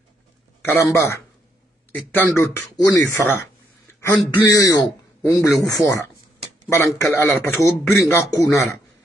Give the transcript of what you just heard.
Karamba et tant d'autres, on est faga han dunia yon on gble wo fora baran kal ala parce que o biringa kunara.